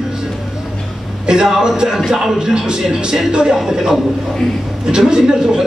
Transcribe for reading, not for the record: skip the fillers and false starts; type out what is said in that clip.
إذا أردت أن تعرج للحسين، الحسين الدور يأخذك الله، أنت ما تقدر تروح.